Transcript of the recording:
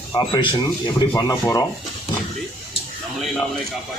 Operation எப்படி பண்ண போகிறோம், எப்படி நம்மளே நாமளே காப்பாற்ற.